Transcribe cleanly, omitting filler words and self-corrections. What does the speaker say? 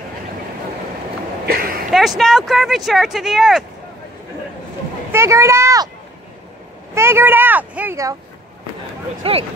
There's no curvature to the earth. Figure it out. Figure it out. Here you go. Here.